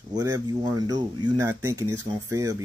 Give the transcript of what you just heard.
Whatever you want to do, you not thinking it's going to fail.